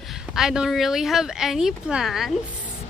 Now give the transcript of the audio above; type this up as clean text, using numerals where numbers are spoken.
I don't really have any plans.